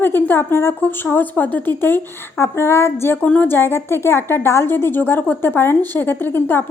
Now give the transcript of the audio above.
কিন্তু আপনারা খুব সহজ পদ্ধতিতেই আপনারা যে কোনো জায়গার থেকে একটা ডাল যদি জোগাড় করতে পারেন, সেক্ষেত্রে কিন্তু।